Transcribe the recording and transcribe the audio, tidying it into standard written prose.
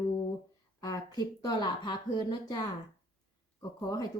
ดูคลิปต่อละพาเพลินเนาะจ้า ก็ขอให้ทุก